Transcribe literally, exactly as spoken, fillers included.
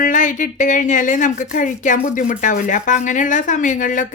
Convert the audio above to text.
ഫുള്ളായിട്ട് ഇട്ട് കഴിഞ്ഞാൽ നമുക്ക് കഴിക്കാൻ ബുദ്ധിമുട്ടാവില്ല. അപ്പം അങ്ങനെയുള്ള സമയങ്ങളിലൊക്കെ.